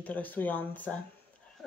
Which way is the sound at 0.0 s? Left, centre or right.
Centre.